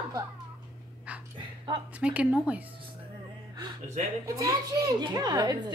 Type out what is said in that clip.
Oh, it's making noise. Is that it? It's hatching! Yeah, it's